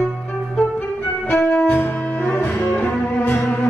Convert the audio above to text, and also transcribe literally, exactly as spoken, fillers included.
(no speech)